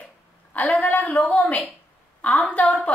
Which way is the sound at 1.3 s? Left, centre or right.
Left.